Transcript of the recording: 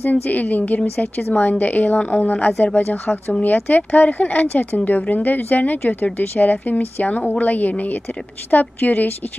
İlin 28 mayında elan olunan Azərbaycan Xalq Cümhuriyyəti tarixin ən çətin dövründə üzərinə götürdüyü şərəfli missiyanı uğurla yerinə yetirib. Kitab giriş, iki